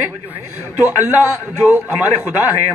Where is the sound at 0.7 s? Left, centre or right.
Right.